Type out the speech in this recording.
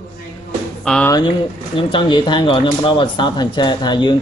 ខ្ញុំចង់និយាយថាក៏ខ្ញុំផ្ដល់បទពិសោធន៍ថាចេះថាយើង។